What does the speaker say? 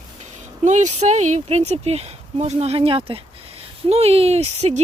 Ну і все, і в принципі можна ганяти. Ну і сидіти.